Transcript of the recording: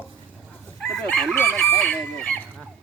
จะเป็นผลเรื่องนั้นแป้งเลยลูก